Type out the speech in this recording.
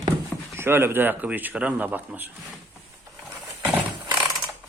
Şöyle bir de ayakkabıyı çıkaralım da batmasın.